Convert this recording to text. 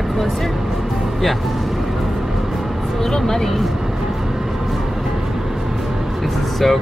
Closer? Yeah. It's a little muddy. This is so